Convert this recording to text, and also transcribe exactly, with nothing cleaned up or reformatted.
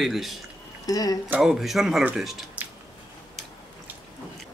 ইলিশ, হ্যাঁ, তাও ভীষণ ভালো টেস্ট।